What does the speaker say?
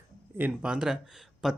ಏನಪ್ಪ ಅಂದ್ರೆ.